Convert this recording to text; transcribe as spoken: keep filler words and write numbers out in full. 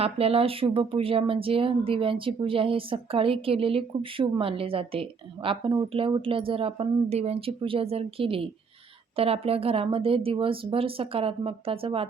आपल्याला शुभ पूजा म्हणजे दिव्यांची पूजा हे सकाळी केलेली खूप शुभ मानले जाते. आपण उठल्या उठल्या जर आपण दिव्यांची पूजा जर केली तर आपल्या घरामध्ये दिवसभर सकारात्मकताचं वातावरण.